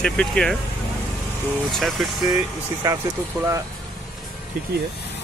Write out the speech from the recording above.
6 feet के है तो 6 फीट से उस हिसाब से तो थोड़ा ठीक ही है।